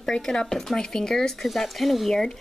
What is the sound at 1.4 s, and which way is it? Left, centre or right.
Speech, centre.